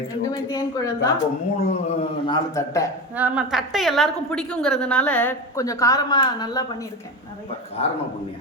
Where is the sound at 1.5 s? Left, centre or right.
Left.